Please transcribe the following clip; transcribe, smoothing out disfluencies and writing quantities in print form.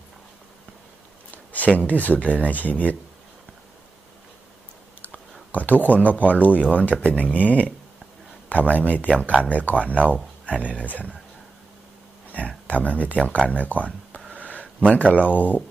เซ็งที่สุดเลยในชีวิต ก็ทุกคนก็พอรู้อยู่ว่ามันจะเป็นอย่างนี้ ทำไมไม่เตรียมการไว้ก่อนเราอะไรลักษณะ นะทำไมไม่เตรียมการไว้ก่อน เหมือนกับเรา